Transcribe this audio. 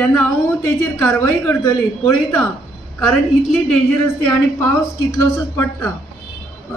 तेन्ना हांव तेचेर कारवाई करतली, पळयता, कारण इतली डेंजरस ती आनी पावस कितलोसोच पडटा.